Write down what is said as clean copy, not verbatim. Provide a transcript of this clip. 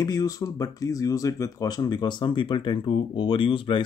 May be useful, but please use it with caution because some people tend to overuse.